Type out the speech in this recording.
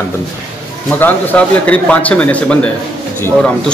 मकान तो साहब ये करीब 5-6 महीने से बंद है और हम तो।